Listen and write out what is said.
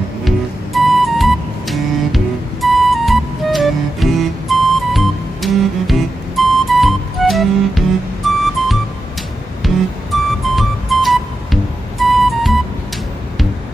(no speech)